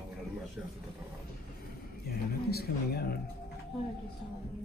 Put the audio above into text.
Yeah, nothing's coming out.